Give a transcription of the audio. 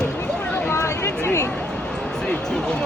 폴로가 1층에. 3, 2, 1.